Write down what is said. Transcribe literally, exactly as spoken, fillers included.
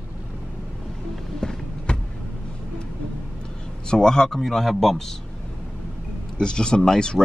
So how come you don't have bumps? It's just a nice